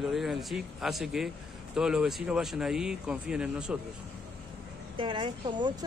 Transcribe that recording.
Lorena del SIC hace que todos los vecinos vayan ahí y confíen en nosotros. Te agradezco mucho.